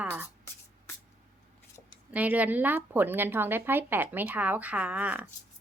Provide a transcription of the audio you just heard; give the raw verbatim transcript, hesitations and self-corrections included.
ในเรือนลาภผลเงินทองได้ไพ่แปดไม้เท้าค่ะ